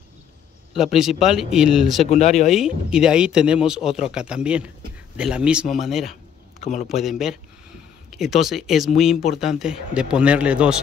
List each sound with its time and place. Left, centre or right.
0.9 s speech: centre
2.0 s speech: left
2.5 s speech: centre
6.6 s speech: left
6.9 s speech: centre